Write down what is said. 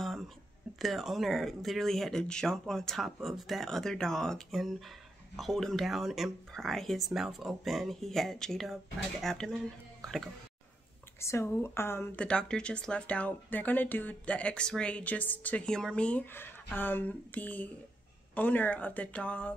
The owner literally had to jump on top of that other dog and hold him down and pry his mouth open. He had Jada by the abdomen. Gotta go. So the doctor just left out. They're gonna do the x-ray just to humor me. The owner of the dog